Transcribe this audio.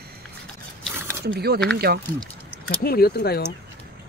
좀 비교가 되는겨. 자, 국물이 어떤가요?